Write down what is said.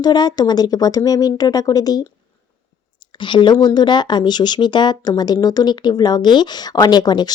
বন্ধুরা, তোমাদেরকে প্রথমে আমি ইন্ট্রোটা করে দিই। হ্যালো বন্ধুরা, আমি সুস্মিতা, তোমাদের নতুন একটি ভ্লগে অনেক অনেক।